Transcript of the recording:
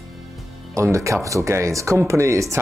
Under capital gains, company is